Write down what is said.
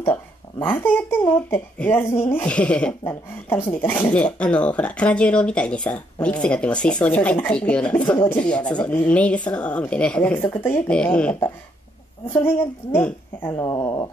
と、またやってんのって言わずにね、楽しんでいただけると。ね、ほら、唐十郎みたいにさ、もういくつになっても水槽に入っていくような。水に落ちるようなね。そうそう、メイルソローみたいなね。お約束というかね、やっぱ、その辺がね、